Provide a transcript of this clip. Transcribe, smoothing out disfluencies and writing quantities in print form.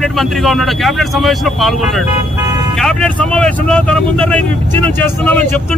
మంత్రిగా ఉన్నాడు, కేబినెట్ సమావేశంలో పాల్గొన్నాడు. కేబినెట్ సమావేశంలో తన ముందర ఇది విచ్ఛిన్నం చేస్తున్నామని చెప్తుంటే.